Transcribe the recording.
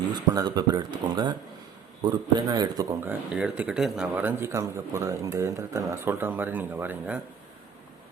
Use பண்ணாத paper எடுத்துக்கோங்க. ஒரு பேனா எடுத்துக்கோங்க. எடுத்துக்கிட்டு நான் வரைஞ்சி காமிக்க போகிற இந்த இயந்திரத்தை நான் சொல்கிற மாதிரி நீங்கள் வரைங்க.